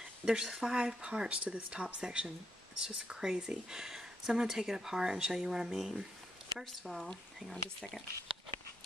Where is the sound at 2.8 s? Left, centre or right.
Right.